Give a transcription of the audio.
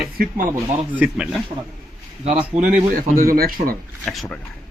Seat মালা বলে 12 seat মালা। 100 টাকা। যারা ফোনে নেবো তাদের জন্য 100 টাকা। 100 টাকা।